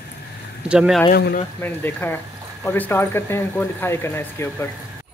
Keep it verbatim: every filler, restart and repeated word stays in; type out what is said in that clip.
जब मैं आया हूँ ना, मैंने देखा है। और स्टार्ट करते हैं इनको लिखाई करना इसके ऊपर।